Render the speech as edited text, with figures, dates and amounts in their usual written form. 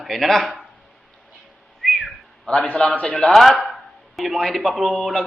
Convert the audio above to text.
Kaya na na. Maraming salamat sa inyo lahat. Yung mga hindi pa po.